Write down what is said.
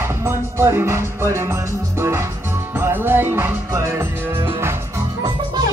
मन पर्यो मन पर्यो मन पर्यो मलाई मन पर्यो।